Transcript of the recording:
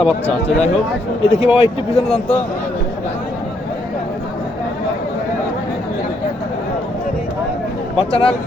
বাচ্চা। আচ্ছা যাই হোক, এই দেখি বাবা একটু পিছনে যান তো। বাচ্চারা।